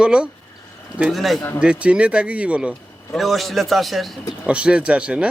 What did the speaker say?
বলো? বুঝি নাই। যে চিনে তাকে কি বলো? এটা অস্ট্রেলিয়া চাষের। অস্ট্রেলিয়া চাষে না?